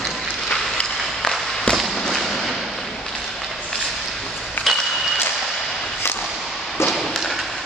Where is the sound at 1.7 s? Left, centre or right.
Centre.